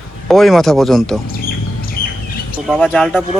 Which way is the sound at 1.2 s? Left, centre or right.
Left.